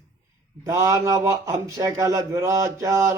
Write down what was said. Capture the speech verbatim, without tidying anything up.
దానవ అంశకల దురాచార.